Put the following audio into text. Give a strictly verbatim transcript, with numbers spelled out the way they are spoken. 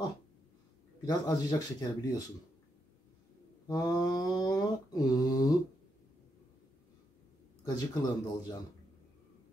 Al. Biraz acıyacak şeker biliyorsun. Aa, ıı. Gacı kılığında olacaksın.